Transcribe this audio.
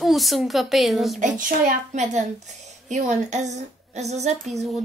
Úszunk a pénzbe. Egy saját meden. Jó, ez az epizód.